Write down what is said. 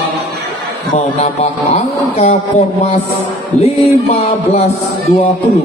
Menambah angka Pormas 15-20.